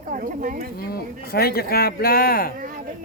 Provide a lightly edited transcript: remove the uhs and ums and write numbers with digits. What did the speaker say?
ก่อนใช่ไหม ใครจะกราบลา